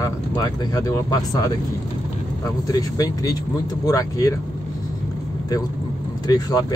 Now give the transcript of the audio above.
A máquina já deu uma passada aqui. Tava um trecho bem crítico, muito buraqueira. Tem um trecho lá.